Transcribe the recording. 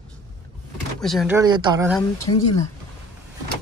不行，这里挡着他们停进来。